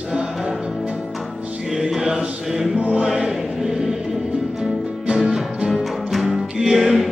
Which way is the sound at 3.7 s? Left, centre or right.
Centre.